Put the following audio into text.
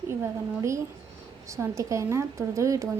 ಇವಾಗ ನೋಡಿ, ಸೌತೆಕಾಯಿನ ತುರಿದು ಇಟ್ಕೊಂಡು.